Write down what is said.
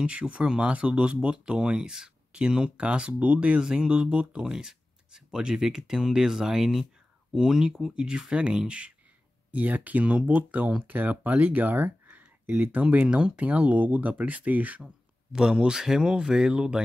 O formato dos botões, que no caso do desenho dos botões, você pode ver que tem um design único e diferente. E aqui no botão que era para ligar, ele também não tem a logo da PlayStation. Vamos removê-lo da